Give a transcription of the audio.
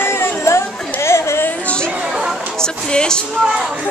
Love flesh. Så flesh.